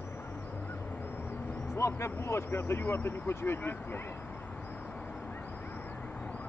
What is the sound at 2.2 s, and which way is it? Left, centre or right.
Speech, left.